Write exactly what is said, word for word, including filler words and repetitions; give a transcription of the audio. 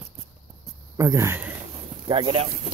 Okay, gotta get out.